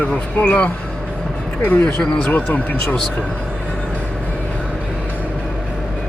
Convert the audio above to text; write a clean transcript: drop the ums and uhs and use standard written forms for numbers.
Lewo w pola, kieruję się na Złotą Pińczowską.